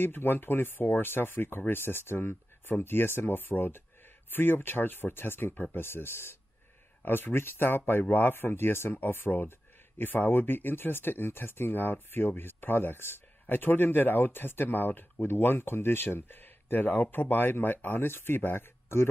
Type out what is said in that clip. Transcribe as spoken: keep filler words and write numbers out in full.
One twenty-four self-recovery system from D S M Off-Road, free of charge for testing purposes. I was reached out by Rob from D S M Off-Road if I would be interested in testing out few of his products. I told him that I would test them out with one condition, that I'll provide my honest feedback, good